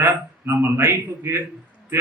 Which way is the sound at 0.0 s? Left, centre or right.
Right.